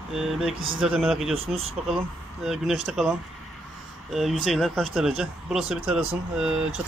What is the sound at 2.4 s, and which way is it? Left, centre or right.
Speech, centre.